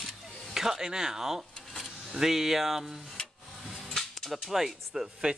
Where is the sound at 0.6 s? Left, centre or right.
Centre.